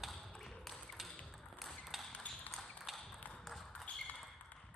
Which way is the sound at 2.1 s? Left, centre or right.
Left.